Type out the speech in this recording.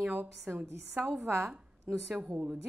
A opção de salvar no seu rolo de